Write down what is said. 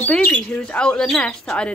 Baby who's out of the nest that I did.